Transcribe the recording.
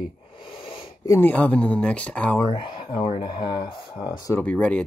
In the oven in the next hour, hour and a half, so it'll be ready.